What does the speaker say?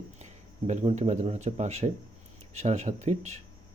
ব্যালকনিটির measurement হচ্ছে পাশে 7.5 fit.